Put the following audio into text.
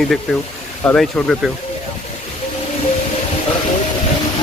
देखते हो, आधा ही छोड़ देते हो।